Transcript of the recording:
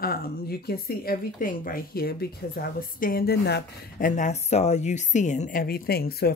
You can see everything right here because I was standing up and I saw you seeing everything. So